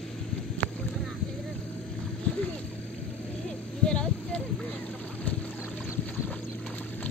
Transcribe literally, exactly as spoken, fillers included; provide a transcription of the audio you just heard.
మీరు వచ్చారు.